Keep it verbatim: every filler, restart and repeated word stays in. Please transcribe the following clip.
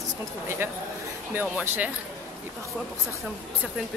Ce qu'on trouve ailleurs, mais en moins cher. Et parfois pour certains, certaines.